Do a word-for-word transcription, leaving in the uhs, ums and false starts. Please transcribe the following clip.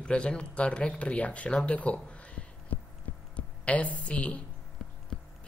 Represent correct reaction. अब देखो, S C.